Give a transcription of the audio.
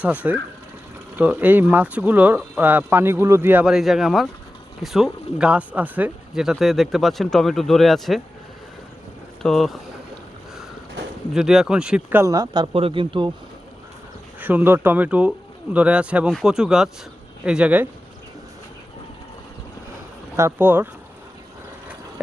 আছে। তো এই মাছগুলোর পানিগুলো দিয়ে আবার এই জায়গায় আমার কিছু গাছ আছে, যেটাতে দেখতে পাচ্ছেন টমেটো ধরে আছে। তো যদি এখন শীতকাল না, তারপরে কিন্তু সুন্দর টমেটো ধরে আছে এবং কচু গাছ এই জায়গায়। তারপর।